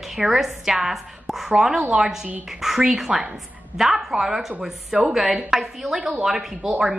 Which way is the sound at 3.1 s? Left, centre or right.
Centre.